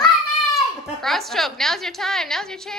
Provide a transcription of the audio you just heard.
Cross choke. Now's your time. Now's your chance.